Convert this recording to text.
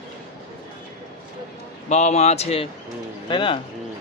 বাবা মা আছে, তাই না?